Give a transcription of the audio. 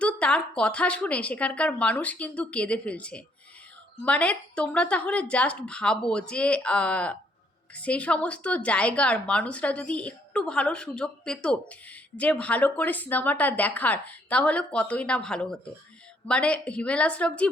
তো তার কথা শুনে সেখানকার মানুষ কিন্তু কেঁদে ফেলছে। মানে তোমরা তাহলে জাস্ট ভাবো যে সেই সমস্ত জায়গার মানুষরা যদি একটু ভালো সুযোগ পেত যে ভালো করে সিনেমাটা দেখার, তাহলে কতই না ভালো হতো। মানে হিমেল আশরাফজি।